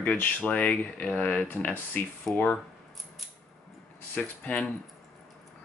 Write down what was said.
Good Schlage. It's an SC4 6-pin.